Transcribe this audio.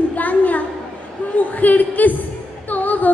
Engaña, mujer que es todo.